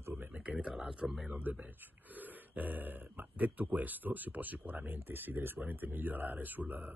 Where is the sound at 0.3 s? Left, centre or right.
Right.